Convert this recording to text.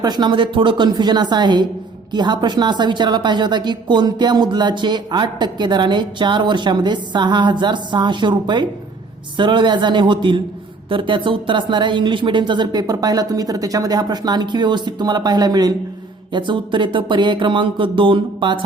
प्रश्नामध्ये थोडं कन्फ्युजन असं आहे की हा प्रश्न असा विचारायला पाहिजे होता की कोणत्या मुदलाचे 8% दराने 4 वर्षामध्ये 6600 रुपये सरळ व्याजाने होतील? तर त्याचं उत्तर असणार आहे, इंग्लिश मिडियमचा जर पेपर पाहिला तुम्ही तर त्याच्यामध्ये हा प्रश्न आणखी व्यवस्थित तुम्हाला पाहायला मिळेल. याचं उत्तर येतं पर्याय क्रमांक 2, 5.